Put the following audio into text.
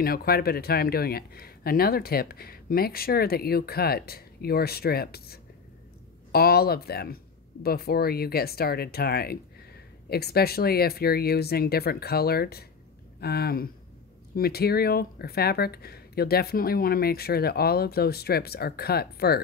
Quite a bit of time doing it. Another tip, make sure that you cut your strips, all of them, before you get started tying, especially if you're using different colored material or fabric. You'll definitely want to make sure that all of those strips are cut first.